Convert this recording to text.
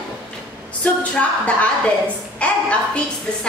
Subtract the addends and affix the